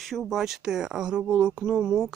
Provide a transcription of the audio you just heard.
Якщо бачите, агроволокно мокре.